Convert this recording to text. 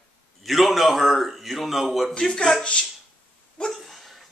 You don't know her. You don't know what You've got... What?